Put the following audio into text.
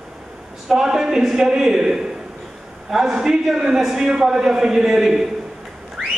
Started his career as teacher in SVU College of Engineering.